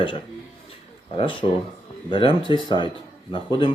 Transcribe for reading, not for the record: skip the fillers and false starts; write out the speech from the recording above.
Хорошо. Беремо цей сайт, знаходимо.